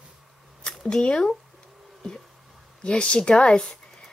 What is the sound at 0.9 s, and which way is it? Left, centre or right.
Speech, left.